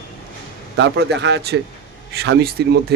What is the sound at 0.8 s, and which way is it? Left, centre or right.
Speech, right.